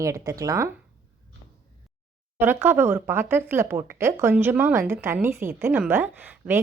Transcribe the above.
எடுத்துக்கலாம். சொரக்காவை ஒரு பாத்திரத்தில் போட்டுட்டு கொஞ்சமாக வந்து தண்ணி சேர்த்து நம்ம வேக.